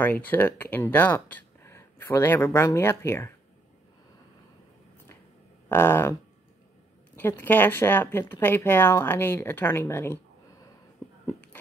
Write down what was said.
Already took and dumped before they ever brought me up here. Hit the Cash App, hit the PayPal. I need attorney money.